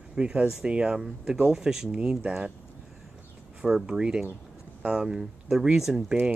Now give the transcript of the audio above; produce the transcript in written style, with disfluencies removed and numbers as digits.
Because the goldfish need that for breeding. The reason being.